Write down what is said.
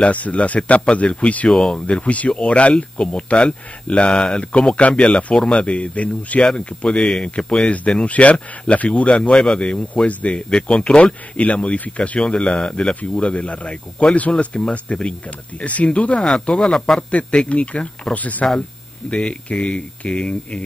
Las etapas del juicio oral como tal, cómo cambia la forma de denunciar, en que puedes denunciar, la figura nueva de un juez de control y la modificación de la figura del arraigo. ¿Cuáles son las que más te brincan a ti? Sin duda, toda la parte técnica, procesal, de que